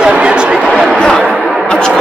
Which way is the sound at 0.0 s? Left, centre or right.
Centre.